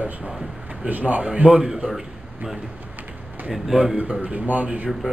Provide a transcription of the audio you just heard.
That's not, it's not Wednesday. Monday to Thursday. Monday. And, Monday to Thursday. Is Monday's your best?